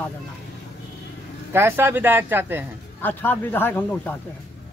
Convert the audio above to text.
देना। कैसा विधायक चाहते हैं? अच्छा विधायक हम लोग चाहते हैं।